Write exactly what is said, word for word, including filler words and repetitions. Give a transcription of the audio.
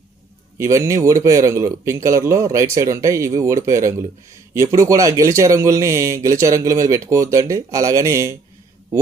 ఇవన్నీ ఓడిపోయే రంగులు. పింక్ కలర్లో రైట్ సైడ్ ఉంటాయి, ఇవి ఓడిపోయే రంగులు. ఎప్పుడు కూడా గెలిచే రంగుల్ని గెలిచే రంగుల మీద పెట్టుకోవద్దండి. అలాగని.